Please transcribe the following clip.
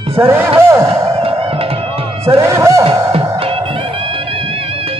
شریف، شریف۔